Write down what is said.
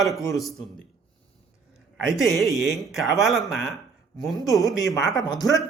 కూరుస్తుంది. అయితే ఏం కావాలన్నా ముందు నీ మాట మధురం.